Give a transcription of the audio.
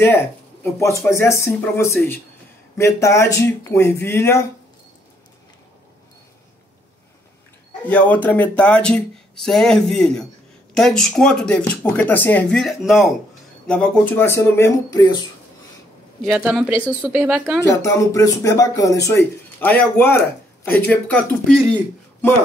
Eu posso fazer assim pra vocês. Metade com ervilha e a outra metade sem ervilha. Tem desconto, David, porque tá sem ervilha? Não. Ainda vai continuar sendo o mesmo preço. Já tá num preço super bacana. Já tá num preço super bacana, isso aí. Aí agora, a gente vem pro catupiry. Mano,